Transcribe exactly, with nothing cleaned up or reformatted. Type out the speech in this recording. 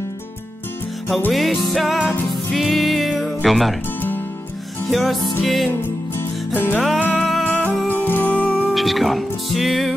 I wish I could feel You're married. Your skin and I She's gone. You.